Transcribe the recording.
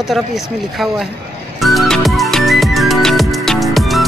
तरफ इसमें लिखा हुआ है।